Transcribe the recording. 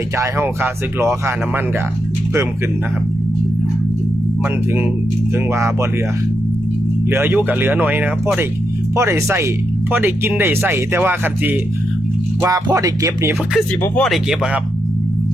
จ่ายเฮาค่าสึกหรอค่าน้ำมันก็เพิ่มขึ้นนะครับ มันถึงว่าบ่เหลือ เหลืออยู่กับเหลือหน่อยนะครับพอได้ใส่พอได้กินได้ใส่แต่ว่าคันสิ ว่าพอได้เก็บนี่มันคือสิบ่พอได้เก็บอะครับ